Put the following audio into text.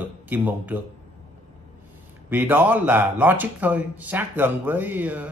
Kim Môn trước. Vì đó là logic thôi, sát gần với.